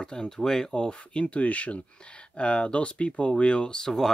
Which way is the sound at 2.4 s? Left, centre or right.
Left.